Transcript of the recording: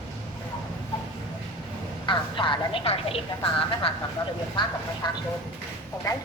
ค่ะและในการใช้เอกสารนะคะสำเนาทะเบียนบ้านบัตรประชาชนคงได้